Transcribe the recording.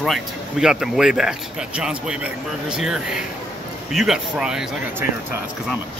Right. We got them way back. Got John's Wayback Burgers here. But you got fries, I got tater tots, because I'm a